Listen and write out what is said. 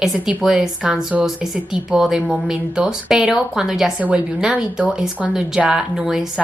ese tipo de descansos, ese tipo de momentos, pero cuando ya se vuelve un hábito es cuando ya no es